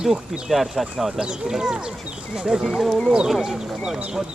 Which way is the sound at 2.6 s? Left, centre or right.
Centre.